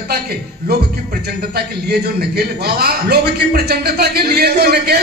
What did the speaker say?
के लोभ की प्रचंडता के लिए जो नकेल थे, लोभ की प्रचंडता के लिए जो नकेल।